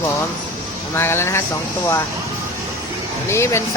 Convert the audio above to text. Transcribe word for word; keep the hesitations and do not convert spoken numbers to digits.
ผมมากันแล้วนะฮะสองตัว อันนี้เป็น